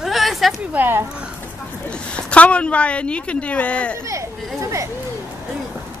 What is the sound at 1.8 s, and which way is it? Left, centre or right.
A woman's voice, centre.